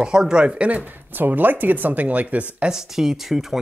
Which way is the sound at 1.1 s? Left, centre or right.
Right.